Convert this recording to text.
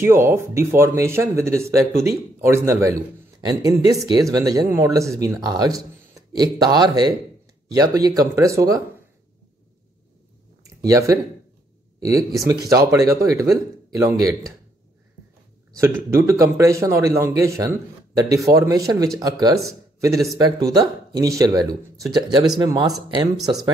Of deformation with respect to the original value. And in this case, when the Young modulus is being asked, एक तार है, या तो ये compress होगा या फिर ये इसमें खिंचाव पड़ेगा तो it will elongate. So due to compression और elongation, the deformation which occurs with respect to the initial value. So जब इसमें मास m suspend